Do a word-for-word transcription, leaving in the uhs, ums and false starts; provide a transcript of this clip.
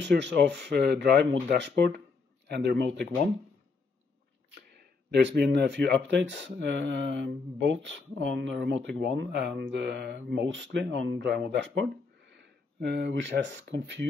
Users of uh, DriveMod Dashboard and the RemoteTech One. There's been a few updates uh, both on RemoteTech One and uh, mostly on DriveMod Dashboard, uh, which has confused.